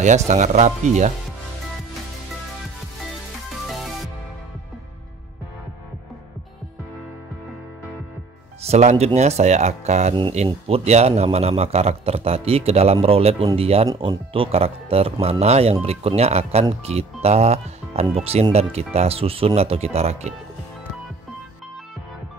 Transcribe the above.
Ya, sangat rapi ya. Selanjutnya saya akan input ya nama-nama karakter tadi ke dalam roulette undian untuk karakter mana yang berikutnya akan kita unboxing dan kita susun atau kita rakit.